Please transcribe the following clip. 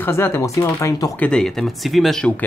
הזה אתם עושים הרבה פעמים תוך כדי, אתם מציבים איזשהו.